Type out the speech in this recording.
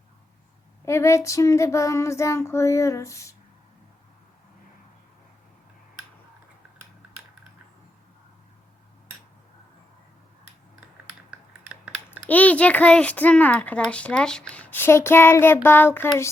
Evet, şimdi balımızdan koyuyoruz. İyice karıştırın arkadaşlar. Şekerle bal karıştırın.